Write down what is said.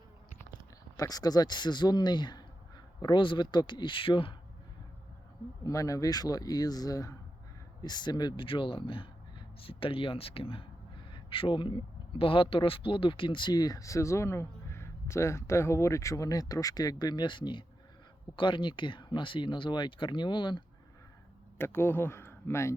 Так сказати, сезонний розвиток і що у мене вийшло із цими бджолами, з італьянськими. Що багато розплоду в кінці сезону, це те говорить, що вони трошки якби м'ясні. У карніки, у нас її називають карніолан, такого менше.